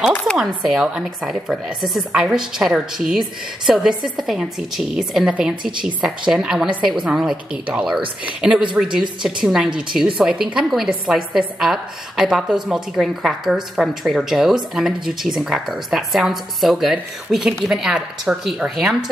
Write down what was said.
Also on sale, I'm excited for this. This is Irish cheddar cheese. So this is the fancy cheese in the fancy cheese section. I want to say it was normally like $8 and it was reduced to $2.92. So I think I'm going to slice this up. I bought those multigrain crackers from Trader Joe's and I'm going to do cheese and crackers. That sounds so good. We can even add turkey or ham to